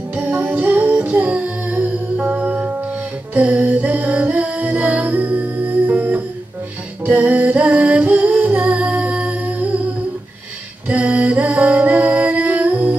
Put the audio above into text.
Da da da da da da da da da da da da.